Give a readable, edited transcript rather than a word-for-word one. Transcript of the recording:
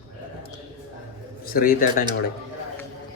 ശ്രീതേട്ടനോടെ.